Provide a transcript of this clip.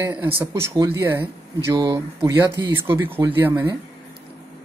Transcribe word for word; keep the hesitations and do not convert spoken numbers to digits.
सब कुछ खोल दिया है, जो पुड़िया थी इसको भी खोल दिया मैंने।